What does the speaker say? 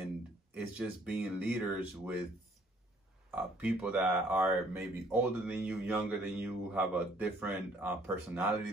And it's just being leaders with people that are maybe older than you, younger than you, have a different personality.